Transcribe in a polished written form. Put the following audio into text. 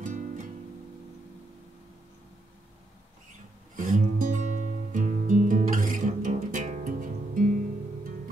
(no speech)